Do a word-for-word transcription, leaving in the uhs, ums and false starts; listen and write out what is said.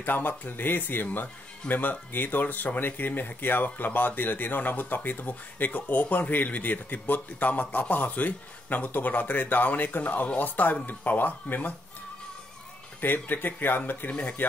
ඉතාමත් ලෙහෙසියෙන්ම මෙම ගීතවලට ශ්‍රවණය කිරීමේ හැකියාවක් ලබා දීලා තියෙනවා. නමුත් අපි හිතමු ඒක ඕපන් රීල් විදියට තිබ්බොත් ඉතාමත් අපහසුයි. නමුත් ඔබ රථේ ධාවනය කරන අවස්ථාවෙදී පවා මෙම ටේප් ඩෙක් එක ක්‍රියාත්මක කිරීමේ හැකියාව.